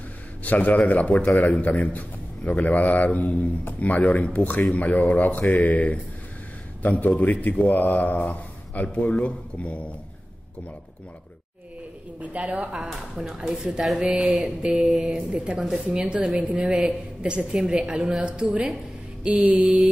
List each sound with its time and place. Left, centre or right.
0.4 s speech: left
12.2 s a woman's voice: right
13.3 s a woman's voice: centre
13.9 s a woman's voice: right
14.8 s a woman's voice: centre
15.3 s a woman's voice: right
16.3 s a woman's voice: right